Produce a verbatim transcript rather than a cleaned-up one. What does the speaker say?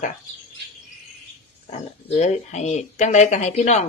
ค่ะ ค่ะหรือให้จังใดก็ให้พี่น้อง